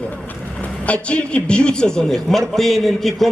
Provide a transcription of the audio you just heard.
А тільки б'ються за них Мартиненки,